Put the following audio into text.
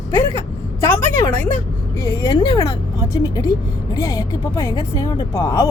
പേരക്ക ചാമ്പങ്ങ വേണം, ഇന്ന് എന്നെ വേണം. അച്ഛമ്മ എടി എടി അയാൾക്ക് ഇപ്പൊ ഭയങ്കര സ്നേഹമുണ്ട്, പാവം.